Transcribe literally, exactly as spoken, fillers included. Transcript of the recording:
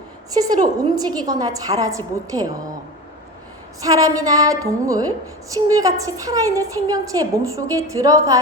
스스로 움직이거나 자라지 못해요. 사람이나 동물, 식물같이 살아있는 생명체의 몸속에 들어가.